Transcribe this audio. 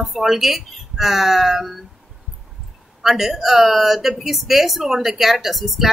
Of algae and his based on the characters, his